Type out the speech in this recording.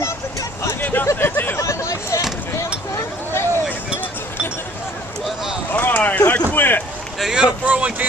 I'm getting up there too. All right, I quit. Yeah, you got a 401k.